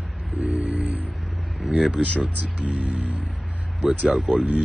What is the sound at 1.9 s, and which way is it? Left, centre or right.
Speech, left.